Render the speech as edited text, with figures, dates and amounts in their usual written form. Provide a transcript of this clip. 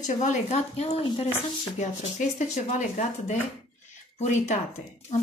Ceva legat, ia, interesant ce piatră, că este ceva legat de puritate.